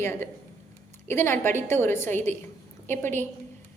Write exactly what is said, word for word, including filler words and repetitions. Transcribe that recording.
இது நான் படித்த ஒரு செய்தி. எப்படி?